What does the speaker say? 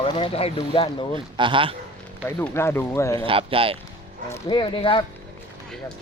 แล้วมันก็จะให้ดูด้านโน้น อ่ะฮะ ไปดูหน้าดูไงนะ ครับใช่ พี่สวัสดีครับ